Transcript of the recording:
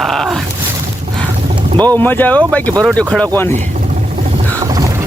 બહુ મજા આવે હો બાકી ભરોટિયું ખડકવાની.